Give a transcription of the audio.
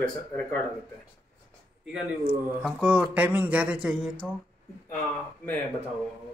Record ಆಗುತ್ತೆ. ಈಗ ನೀವು हमको टाइमिंग ज़्यादा चाहिए तो? मैं बताऊँ.